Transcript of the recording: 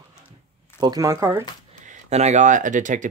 Pokemon card. Then I got a Detective